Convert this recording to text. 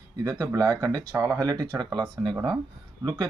ఇదైతే బ్లాక్ అండి. చాలా హైలైట్ ఇచ్చాడు కలర్స్ అన్ని కూడా. లుక్.